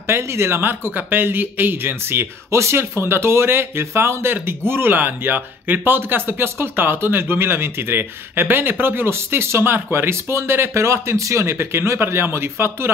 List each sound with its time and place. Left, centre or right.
0.0 s speech: right